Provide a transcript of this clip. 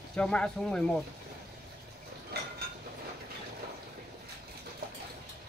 Cho mã số 11.